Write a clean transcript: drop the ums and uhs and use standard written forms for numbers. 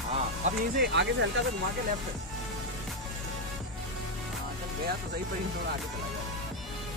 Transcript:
हाँ अब यहीं से आगे से हल्का सा घुमा के लेफ्ट। हाँ चल गया तो सही, पर थोड़ा आगे चला गया।